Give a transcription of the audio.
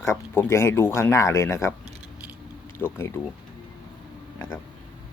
ครับ ผมจะให้ดูข้างหน้าเลยนะครับ ยกให้ดู นะครับ